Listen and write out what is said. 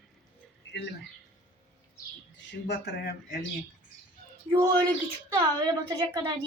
Elime. Dişini batırayım elini. Yo, öyle küçük daha öyle batıracak kadar değil.